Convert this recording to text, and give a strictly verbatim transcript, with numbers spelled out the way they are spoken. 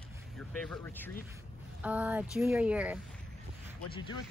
Your favorite retreat? Uh, junior year. What'd you do at